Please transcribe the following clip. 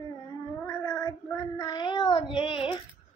मला नाही होली.